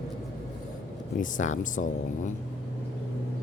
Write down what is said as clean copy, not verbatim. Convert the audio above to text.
มี32